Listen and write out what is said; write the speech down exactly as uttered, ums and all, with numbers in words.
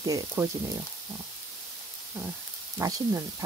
구워지네요. 어, 어, 맛있는.